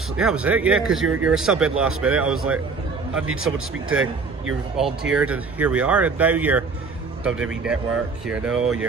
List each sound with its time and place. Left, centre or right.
0.2 s speech: centre
3.9 s speech: right
4.7 s speech: centre